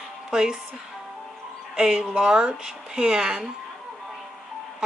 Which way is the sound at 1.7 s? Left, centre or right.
Centre.